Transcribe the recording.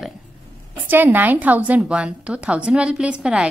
Next है 9001, तो 1000 वाले प्लेस पर आएगा।